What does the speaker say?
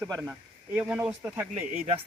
পারে না। এই এমন অবস্থা থাকলে এই রাস্তা।